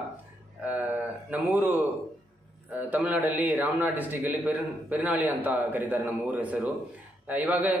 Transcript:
ನಮ್ಮೂರು ತಮಿಳುನಾಡಲ್ಲಿ ರಾಮನಾಥ್ ಡಿಸ್ಟಿಕಲ್ಲಿ ಪೆರುನಾಳಿ ಅಂತ ಕರೀತಾರೆ ನಮ್ಮ ಊರ ಹೆಸರು. ಇವಾಗ.